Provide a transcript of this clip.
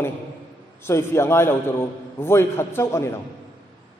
Ni. Sawifiah ngai lo turu, vawi khat chauh a ni lo.